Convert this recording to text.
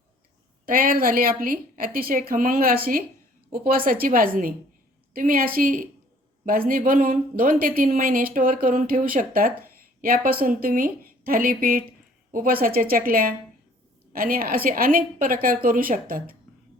तयार झाली आपली अतिशय खमंग अशी उपवासाची भाजणी. तुम्ही अशी भाजणी बनवून 2 ते 3 महिने स्टोअर करून ठेवू शकतात. यापासून तुम्ही थालीपीठ, उपवासाच्या चकल्या आणि असे अनेक प्रकार करू शकतात.